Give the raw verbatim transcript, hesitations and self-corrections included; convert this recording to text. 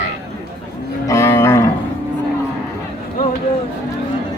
(no speech)